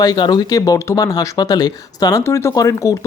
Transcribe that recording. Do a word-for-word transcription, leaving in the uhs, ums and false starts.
Bike আরোহীকে Bardhaman হাসপাতালে স্থানান্তরিত করেন।